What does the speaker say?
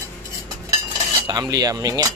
สามเหลี่ยมอย่างเงี้ย